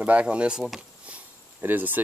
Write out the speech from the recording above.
The back on this one, it is a